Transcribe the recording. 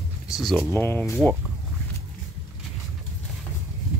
This is a long walk.